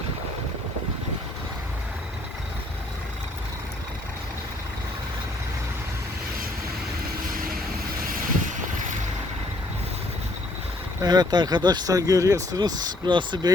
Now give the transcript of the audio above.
Evet arkadaşlar, görüyorsunuz. Burası.